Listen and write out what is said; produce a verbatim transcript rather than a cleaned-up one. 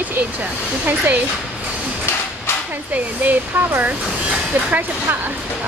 It. You can see, you can see the power, the pressure power.